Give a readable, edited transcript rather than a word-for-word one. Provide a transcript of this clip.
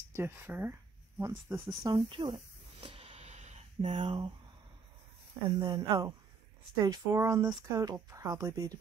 Stiffer once this is sewn to it. Now, and then, oh, stage 4 on this coat will probably be to